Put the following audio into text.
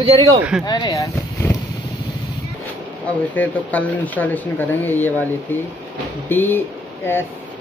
अरे यार अब इसे तो कल इंस्टॉलेशन करेंगे। ये वाली थी DS।